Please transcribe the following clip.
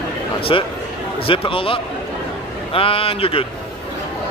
That's it. Zip it all up, and you're good.